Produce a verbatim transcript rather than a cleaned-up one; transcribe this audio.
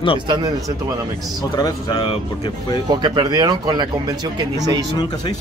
No. Están en el centro Banamex. Otra vez, o sea, porque fue... Porque perdieron con la convención que ni se hizo. Nunca se hizo.